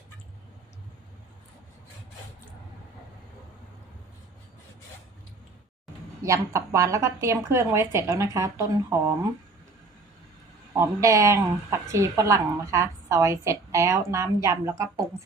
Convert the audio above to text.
ยำตับหวานแล้วก็เตรียมเครื่องไว้เสร็จแล้วนะคะ ต้นหอม หอมแดงผักชีฝรั่งนะคะ ซอยเสร็จแล้วน้ำยำแล้วก็ปรุง